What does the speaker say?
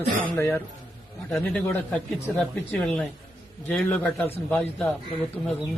అయ్యారు. వాటన్నిటిని కూడా కక్కిచ్చి రప్పించి వీళ్ళని జైల్లో పెట్టాల్సిన బాధ్యత ప్రభుత్వం మీద ఉంది.